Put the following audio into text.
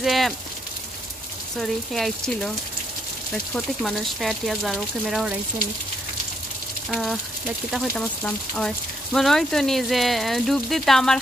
যে, সরি, কে আইছিল, লাইক, প্রত্যেক মানুষ কে আটিয়া যার, ও ক্যামেরা হরাইছি আমি। লাইক, কিতা কইতাম আছলাম, অয়, মনে অইতো নি যে ডুব দিতাম আর।